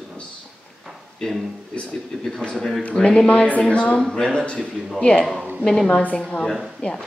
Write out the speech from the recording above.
It becomes a very grey area, minimizing harm. So relatively non-harm. Yeah, minimizing harm. Yeah.